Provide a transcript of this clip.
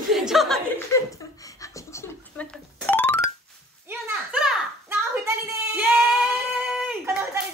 ちょっとゆうな、そらの二人です。イエーイ。この二人。